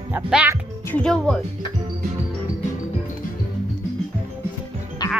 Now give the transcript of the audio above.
Now back to the work.